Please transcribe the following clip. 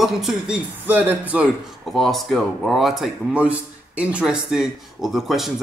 Welcome to the third episode of Ask Earl, where I take the most interesting of the questions.